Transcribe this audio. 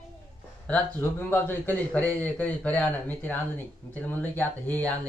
रात झोपून बाब कलेज फरे कलेज फरे आणा, मी तिला आणलं नाही. मी तिला म्हणलं की आता हे आणलं.